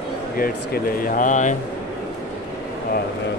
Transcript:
Gets के लिए यहाँ आए और।